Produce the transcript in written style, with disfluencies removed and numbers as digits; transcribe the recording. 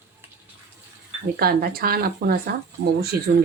आणि कांदा छान आपण असा मऊ शिजून.